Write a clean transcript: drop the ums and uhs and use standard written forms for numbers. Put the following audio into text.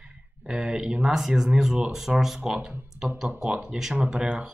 І в нас є знизу source code, тобто код. Якщо ми переходимо